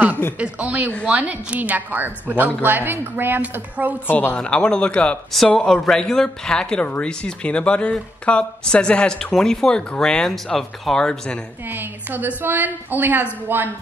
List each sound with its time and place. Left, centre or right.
0.4 s a woman's voice: right
4.4 s speech: centre
11.6 s a woman's voice: right